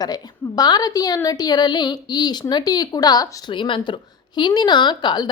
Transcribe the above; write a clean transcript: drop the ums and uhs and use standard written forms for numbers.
ಭಾರತೀಯ ನಟಿಯರಲ್ಲಿ ಈ ನಟಿ ಕೂಡ ಶ್ರೀಮಂತರು. ಹಿಂದಿನ ಕಾಲದ.